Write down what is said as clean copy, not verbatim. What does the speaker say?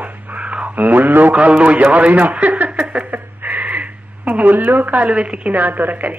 ముల్లోకాల్లో ఎవరైనా ముల్లోకాలు వెతికినా దొరకని.